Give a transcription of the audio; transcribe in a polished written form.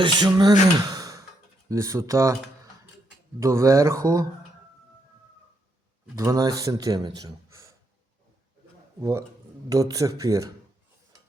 Ось у мене висота до верху 12 см. До цих пір.